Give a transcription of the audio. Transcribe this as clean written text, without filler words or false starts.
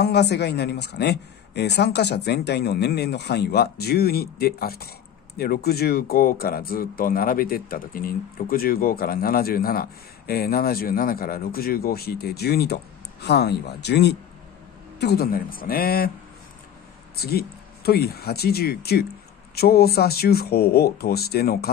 がせがいになりますかね。参加者全体の年齢の範囲は12であると。で、65からずっと並べていったときに、65から77、77から65を引いて12と、範囲は12ということになりますかね。次、問い89、調査手法を通しての